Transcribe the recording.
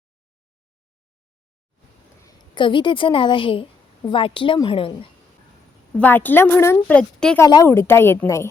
कवितेचं नाव आहे वाटलं म्हणून. वाटलं म्हणून प्रत्येकाला उडता येत नाही.